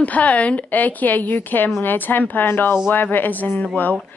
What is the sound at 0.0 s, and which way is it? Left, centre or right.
Speech, left.